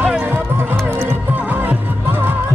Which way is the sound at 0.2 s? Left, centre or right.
Right.